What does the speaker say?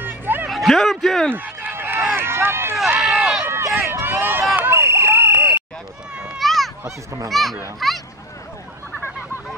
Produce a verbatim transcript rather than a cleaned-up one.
Get him, Ken! Unless he's coming on the underground.